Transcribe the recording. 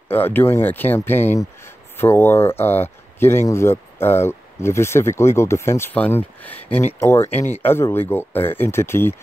Doing a campaign for getting the Pacific Legal Defense Fund or any other legal entity.